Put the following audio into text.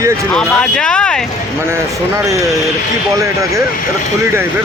দিয়েছিল না, যায় মানে সোনার কি বলে এটাকে, এটা থলি টাইপের।